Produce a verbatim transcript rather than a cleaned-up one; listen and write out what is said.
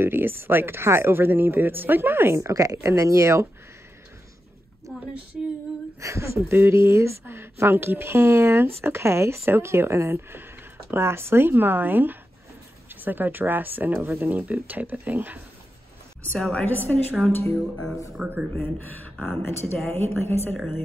Booties, like high over the knee boots, like mine. Okay, and then you. Want shoes. Some booties, funky pants. Okay, so cute. And then lastly, mine, just like a dress and over the knee boot type of thing. So I just finished round two of recruitment, um, and today, like I said earlier,